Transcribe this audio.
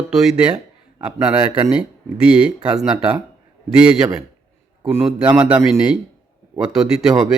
যতই দেয় আপনারা এখানে দিয়ে খাজনাটা দিয়ে যাবেন, কোনো দামাদামি নেই, অত দিতে হবে।